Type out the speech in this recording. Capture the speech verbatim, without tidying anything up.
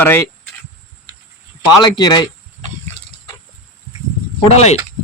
பாலக்கீரை, புடலை.